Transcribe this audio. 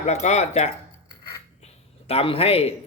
แล้วก็จะ ตำให้